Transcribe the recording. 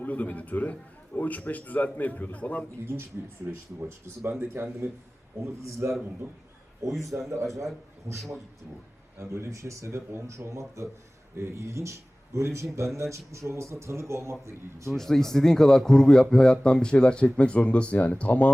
Yolluyordum editöre. O 3-5 düzeltme yapıyordu falan. İlginç bir süreçti bu açıkçası. Ben de kendimi onu izler buldum. O yüzden de acayip hoşuma gitti bu. Yani böyle bir şeye sebep olmuş olmak da ilginç. Böyle bir şeyin benden çıkmış olmasına tanık olmak da ilginç. Sonuçta istediğin kadar kurgu yap, bir hayattan bir şeyler çekmek zorundasın yani. Tamam.